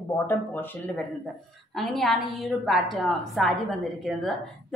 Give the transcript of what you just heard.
Bottom പോർഷനിൽ വരുന്നത്. അങ്ങനെയാണ് ഈ ഒരു പാറ്റേൺ സാരി വന്നിരിക്കുന്നത്.